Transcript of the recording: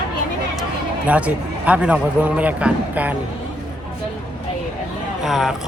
เดี๋ยวสิพาพี่น้องไปเบิ่งบรรยากาศการ